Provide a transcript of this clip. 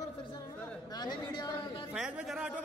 नाನೇ media. Fayaz भाई, जरा हटो.